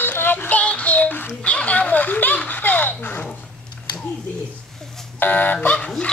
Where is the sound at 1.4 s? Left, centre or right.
Left.